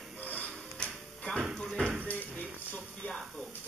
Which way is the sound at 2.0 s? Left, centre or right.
Left.